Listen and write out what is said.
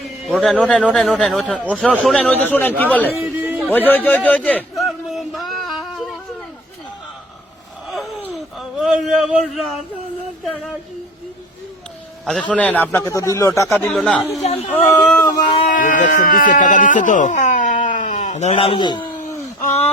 ওঠেন ওঠেন ওঠেন ওঠেন ওঠেন, শোনেন, ওই যে শোনেন কি বলে, ওই যে ওই যে ওই যে ওই যে। আমার 7,000 টাকা কি? আচ্ছা শোনেন, আপনাকে তো দিল, টাকা দিল না? ইনজেকশন দিচ্ছে, টাকা দিচ্ছে তো? ধরেন আমি দিই।